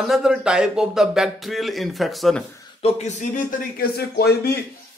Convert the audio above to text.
Another type of the bacterial infection. तो किसी भी तरीके से कोई भी